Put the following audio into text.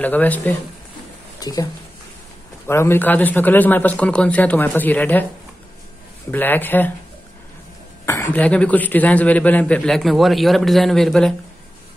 लगा हुआ है इस पर, ठीक है। और अब मैं दिखा दूँ इसमें कलर्स हमारे पास कौन कौन से हैं। तो हमारे पास ये रेड है, ब्लैक है, ब्लैक में भी कुछ डिज़ाइन अवेलेबल हैं, ब्लैक में वो ये वाला भी डिज़ाइन अवेलेबल है।